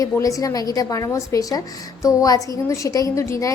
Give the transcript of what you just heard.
বলেছিলাম ম্যাগিটা বানাবো স্পেশাল, তো ও আজকে কিন্তু সেটাই কিন্তু ডিনারে।